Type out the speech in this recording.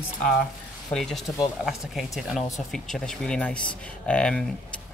Are fully adjustable, elasticated, and also feature this really nice